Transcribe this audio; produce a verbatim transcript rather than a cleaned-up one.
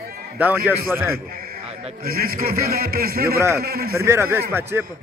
Da onde é o Flamengo? Ah, daqui. A gente convida a Rio Branco. Primeira vez que participa?